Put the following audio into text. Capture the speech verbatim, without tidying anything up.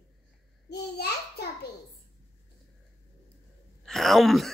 You like strawberries. Không.